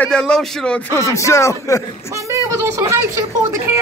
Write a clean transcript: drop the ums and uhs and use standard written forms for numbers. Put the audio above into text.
Had that lotion on to some shell. My man was on some hype shit, pulled the camera.